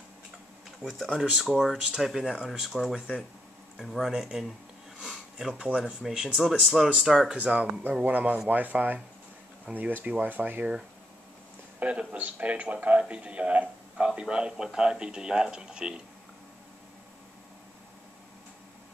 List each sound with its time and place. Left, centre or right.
0.8 s speech: centre
1.3 s speech: centre
5.0 s sniff: centre
5.6 s a man's voice: centre
11.8 s a man's voice: right